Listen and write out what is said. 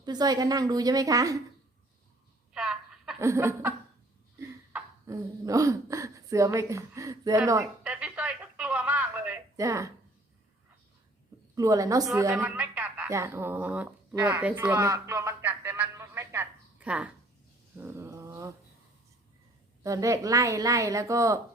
พี่สร้อยก็นั่งดูใช่ไหมคะ ค่ะ เออเนาะเสือไม่เสือนอน แต่พี่สร้อยก็กลัวมากเลย จ้า กลัวแหละเนาะเสือนะ แต่มันไม่กัดอ่ะ จ้าอ๋อกลัวแต่เสือไม่ กลัวมันกัดแต่มันไม่กัด ค่ะ อ๋อ ตอนแรกไล่ไล่แล้วก็